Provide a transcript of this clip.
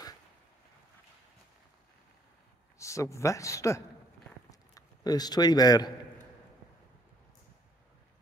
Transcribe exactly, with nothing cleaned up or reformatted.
Sylvester. There's Tweety Bird.